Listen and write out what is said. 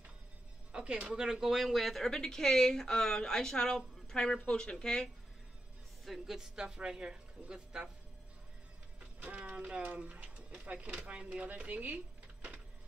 Okay, we're gonna go in with Urban Decay eyeshadow primer potion, okay? Some good stuff right here. Some good stuff. And if I can find the other thingy.